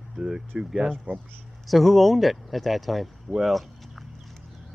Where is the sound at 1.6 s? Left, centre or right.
Centre.